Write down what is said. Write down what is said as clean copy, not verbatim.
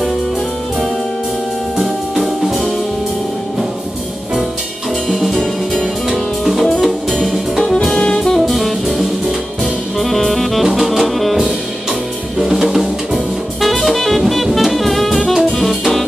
(no speech)